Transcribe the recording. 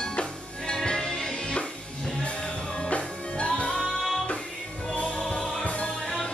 Angel bow before. What a